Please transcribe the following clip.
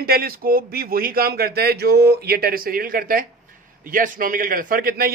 Telescope भी वही काम करता है जो ये टेरेस्ट्रियल करता है या एस्ट्रोनॉमिकल करता है। फर्क इतना है।